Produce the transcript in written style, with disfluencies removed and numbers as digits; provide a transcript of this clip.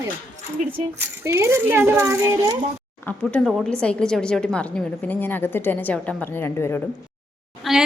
അപ്പൂട്ടൻ റോഡിൽ സൈക്കിൾ ചവിട്ടി ചവിട്ടി മറിഞ്ഞു വീണു. പിന്നെ ഞാൻ അകത്തിട്ട് തന്നെ ചവിട്ടാൻ പറഞ്ഞു രണ്ടുപേരോടും. അങ്ങനെ.